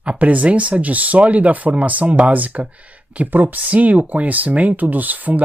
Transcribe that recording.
A presença de sólida formação básica que propicie o conhecimento dos